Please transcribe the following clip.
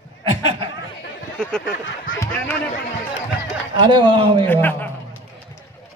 અરે વાહ ભાઈ વાહ.